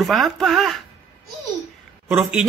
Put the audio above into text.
Huruf apa? I. Huruf I.